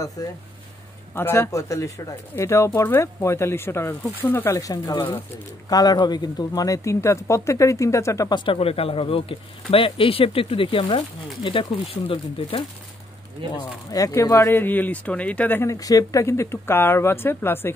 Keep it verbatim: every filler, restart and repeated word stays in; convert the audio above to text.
আছে। আচ্ছা, পঁয়তাল্লিশশো টাকা। এটাও পড়বে পঁয়তাল্লিশশো টাকা। খুব সুন্দর কালেকশন কিন্তু, কালার হবে কিন্তু, মানে তিনটা, প্রত্যেকটারই তিনটা চারটা পাঁচটা করে কালার হবে। ওকে ভাইয়া, এই শেপটা একটু দেখি আমরা। এটা খুবই সুন্দর কিন্তু, এটা একেবারে রিয়েল স্টোন। এটা দেখেন শেপটা কিন্তু একটু কার্ভ আছে, প্লাস।